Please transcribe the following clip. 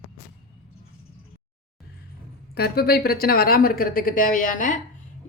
கர்ப்பப்பை பிரச்சனை வராமல் இருக்கிறதுக்கு தேவையான.